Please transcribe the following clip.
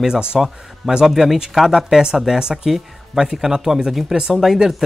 Mesa só, mas obviamente cada peça dessa aqui vai ficar na tua mesa de impressão da Ender.